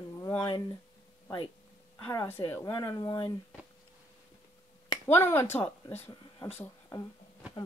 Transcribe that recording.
One, like, how do I say it? One-on-one talk. I'm.